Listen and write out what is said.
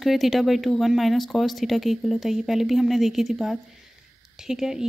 Square theta by 2 1 minus cos theta के equal होता है, ये पहले भी हमने देखी थी बात, ठीक है।